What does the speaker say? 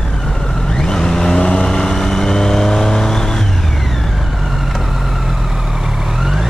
(no speech)